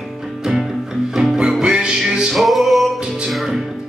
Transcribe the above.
Where wishes hope to turn.